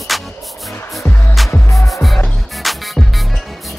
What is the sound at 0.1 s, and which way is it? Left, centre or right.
Music, centre.